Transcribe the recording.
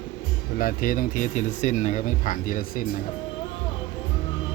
เวลา test ต้อง test ทีละเส้นนะครับ ให้ผ่านทีละเส้นนะครับ